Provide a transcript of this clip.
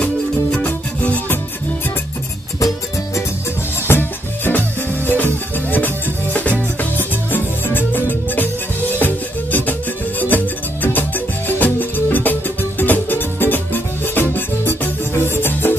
(no speech)